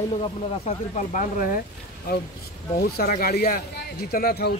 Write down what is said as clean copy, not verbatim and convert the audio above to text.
लोग अपना रास्ता तिरपाल बांध रहे हैं और बहुत सारा गाड़ियाँ जितना था।